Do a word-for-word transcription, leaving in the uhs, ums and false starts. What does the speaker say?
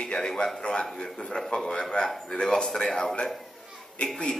Figlia di quattro anni, per cui fra poco verrà nelle vostre aule, e quindi.